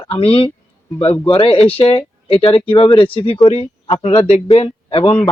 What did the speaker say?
আমি ঘরে এসে এটারে কিভাবে রেসিপি করি আপনারা দেখবেন এবং।